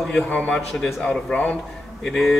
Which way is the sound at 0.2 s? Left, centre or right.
Left.